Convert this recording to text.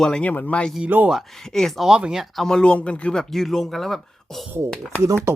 อะไรเงี้ยเหมือน My Hero อะ Ace Off อย่างเงี้ยเอามารวมกันคือแบบยืนรวมกันแล้วแบบ โอ้โห คือต้องตบ